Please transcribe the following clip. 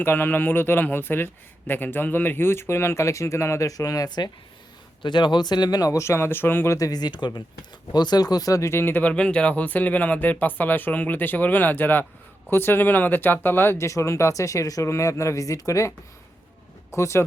কারণ আমরা মূলত হলাম হোলসেলের। দেখেন জমজমের হিউজ পরিমাণ কালেকশন কিন্তু আমাদের শোরুমে আছে। তো যারা হোলসেল নেবেন অবশ্যই আমাদের শোরুমগুলোতে ভিজিট করবেন। হোলসেল খুচরা দুইটাই নিতে পারবেন। যারা হোলসেল নেবেন আমাদের পাঁচতলায় শোরুমগুলোতে এসে পড়বেন, আর যারা খুচরা নেবেন আমাদের চারতলায় যে শোরুমটা আছে সেই শোরুমে আপনারা ভিজিট করে খুচরা।